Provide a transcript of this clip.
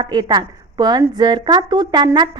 येतात, पण जर का तू त्यांना.